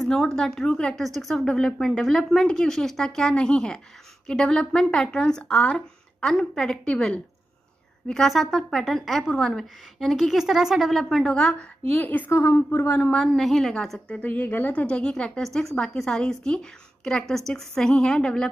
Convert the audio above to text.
Not the true characteristics of development. Development की विशेषता क्या नहीं है कि development patterns are unpredictable, विकासात्मक पैटर्न अपूर्वानुमान, यानी कि किस तरह से डेवलपमेंट होगा ये इसको हम पूर्वानुमान नहीं लगा सकते, तो ये गलत हो जाएगी करैक्टरिस्टिक्स। बाकी सारी इसकी करैक्टरिस्टिक्स सही है।